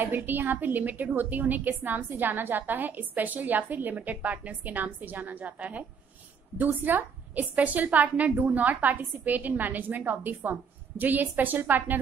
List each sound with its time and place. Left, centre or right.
0.0 s a woman's voice: right